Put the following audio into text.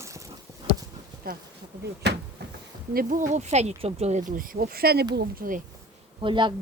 Так, подивіться. Не було взагалі нічого бджоли, друзі. Взагалі не було бджоли. Голяк.